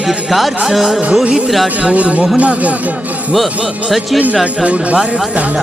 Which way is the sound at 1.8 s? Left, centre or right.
Right.